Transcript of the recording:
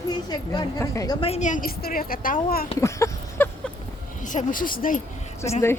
Siya kuan, gamay niya ang istorya katawa. Isa mo susday. Susday.